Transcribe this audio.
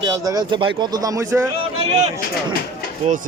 পেঁয়াজ দেখা যাচ্ছে ভাই, কত দাম হয়েছে?